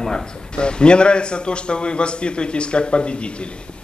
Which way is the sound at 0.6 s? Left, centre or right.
Left.